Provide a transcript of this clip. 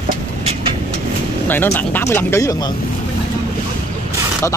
Này nó nặng 85 kg rồi mà.